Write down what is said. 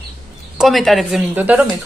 კომენტარებზე მინდოდა რომ.